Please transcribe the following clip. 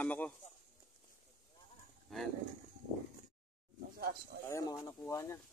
Kasama ko. Ayan. Ayan mga nakuha niya.